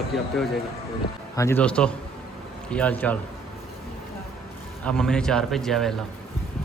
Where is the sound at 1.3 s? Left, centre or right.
Centre.